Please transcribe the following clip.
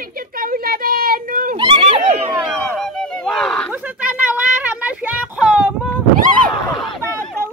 Ke Kaula beno. Mosetsana wa Ramašwi a kgomo.